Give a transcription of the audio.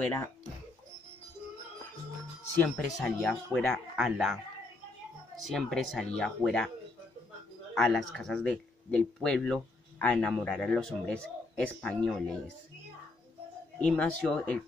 Siempre salía fuera a las casas del pueblo a enamorar a los hombres españoles. Y nació el.